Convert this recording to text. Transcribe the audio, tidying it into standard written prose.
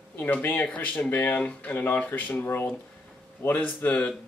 You know, being a Christian band in a non-Christian world, what is the